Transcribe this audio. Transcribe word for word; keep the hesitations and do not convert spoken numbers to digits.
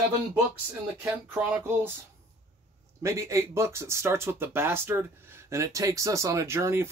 Seven books in the Kent Chronicles, maybe eight books. It starts with The Bastard, and it takes us on a journey.